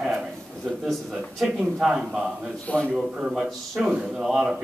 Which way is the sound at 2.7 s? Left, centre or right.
Left.